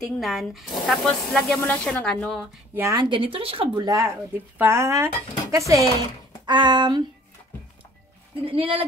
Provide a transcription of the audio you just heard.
Tingnan. Tapos, lagyan mo lang siya ng ano. Yan, ganito na siya kabula. O, di ba? Kasi, nilalagyan